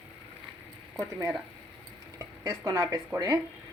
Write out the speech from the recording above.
కొత్తిమీర వేసుకొని ఆపేసుకోవడమే.